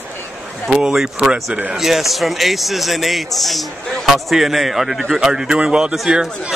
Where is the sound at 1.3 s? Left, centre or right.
Right.